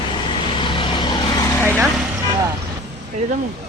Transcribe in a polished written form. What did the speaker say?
তাই না? হ্যাঁ, এই যাব।